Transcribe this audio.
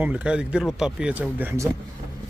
لك هذيك، دير له الطابيات ولدي حمزة.